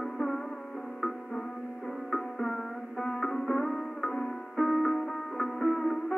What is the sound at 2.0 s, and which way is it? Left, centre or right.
Music, centre.